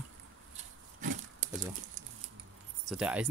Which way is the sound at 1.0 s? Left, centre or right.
Centre.